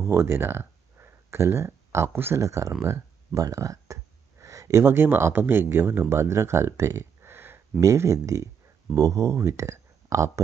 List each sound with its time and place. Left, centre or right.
0.0 s speech: right
7.8 s speech: right